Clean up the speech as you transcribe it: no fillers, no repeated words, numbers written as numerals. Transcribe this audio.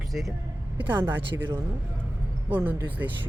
Güzelim. Bir tane daha çevir onu. Burnun düzleşiyor.